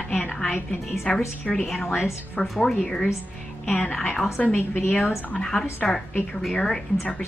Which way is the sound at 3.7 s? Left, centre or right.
Left.